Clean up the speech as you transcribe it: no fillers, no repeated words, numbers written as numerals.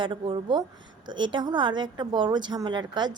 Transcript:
করব। তো এটা হলো আরও একটা বড় ঝামেলার কাজ।